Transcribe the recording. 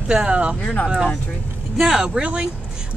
You're not country. No, really?